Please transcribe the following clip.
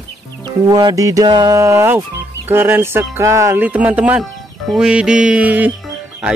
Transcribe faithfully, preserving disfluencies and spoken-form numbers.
Wadidaw, keren sekali teman-teman. Widih.